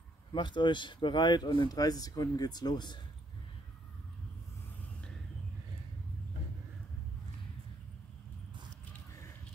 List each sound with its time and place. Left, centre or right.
0.3 s speech: left